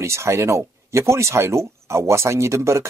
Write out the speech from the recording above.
ኃይል ነው። የፖሊስ ኃይሉ አዋሳኝ ድንበር